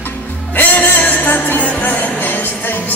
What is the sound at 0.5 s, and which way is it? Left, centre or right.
Music, left.